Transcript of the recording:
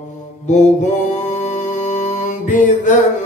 ربهم بذنبهم.